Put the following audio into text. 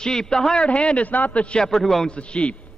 Sheep. The hired hand is not the shepherd who owns the sheep.